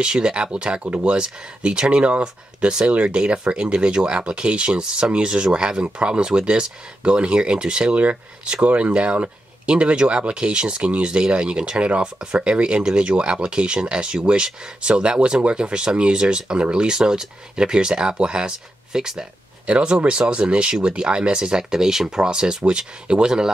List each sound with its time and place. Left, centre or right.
0.0 s speech: right
0.8 s speech: right
1.1 s speech: right
7.9 s speech: right; by 23.5 s centre